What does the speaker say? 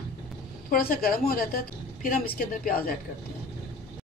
थोड़ा सा गर्म हो जाता है तो फिर हम इसके अंदर प्याज ऐड करते हैं।